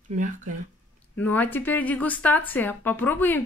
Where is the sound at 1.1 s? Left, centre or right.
Centre.